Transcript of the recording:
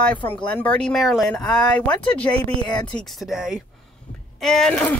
From Glen Burnie, Maryland. I went to JB Antiques today, and